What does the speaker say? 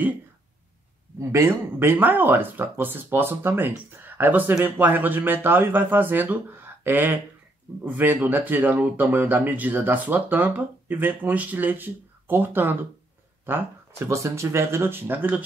Bem, bem maiores, para que vocês possam também. Aí você vem com a régua de metal e vai fazendo, vendo, né, tirando o tamanho da medida da sua tampa e vem com o estilete cortando, tá? Se você não tiver a guilhotina. A guilhotina